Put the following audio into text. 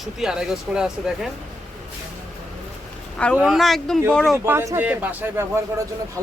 সুতি 2.5 গজ করে আছে দেখেন। আর ওড়না একদম বড়, 5 হাতের। বাসায় ব্যবহার করার জন্য ভালো।